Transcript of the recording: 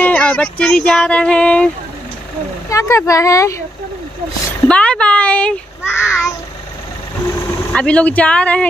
और बच्चे भी जा रहे हैं। क्या कर रहा है? Bye bye. अभी लोग जा रहे हैं।